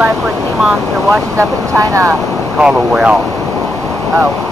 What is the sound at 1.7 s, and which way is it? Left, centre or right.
Speech, right.